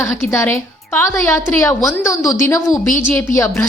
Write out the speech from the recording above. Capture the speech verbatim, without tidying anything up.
ಹಾಕಿದ್ದಾರೆ. ಪಾದಯಾತ್ರೆಯ ಒಂದೊಂದು ದಿನವೂ ಬಿಜೆಪಿಯ.